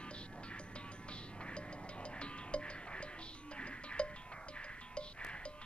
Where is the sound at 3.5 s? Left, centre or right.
Left.